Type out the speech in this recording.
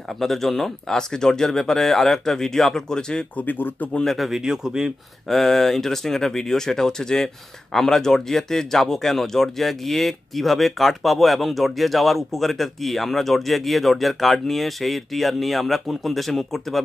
আপনাদের জন্য। আজকে জর্জিয়ার ব্যাপারে আরও একটা ভিডিও আপলোড করেছি, খুবই গুরুত্বপূর্ণ একটা ভিডিও, খুবই ইন্টারেস্টিং একটা ভিডিও। সেটা হচ্ছে যে আমরা জর্জিয়াতে যাব কেন, জর্জিয়া গিয়ে কিভাবে কার্ড পাবো এবং জর্জিয়া যাওয়ার উপকারিতা কী, আমরা জর্জিয়া গিয়ে জর্জিয়ার কার্ড নিয়ে সেই টিআর নিয়ে আমরা কোন কোন দেশে মুভ করতে পারবো।